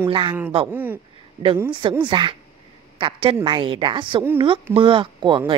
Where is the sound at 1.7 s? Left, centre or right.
Centre.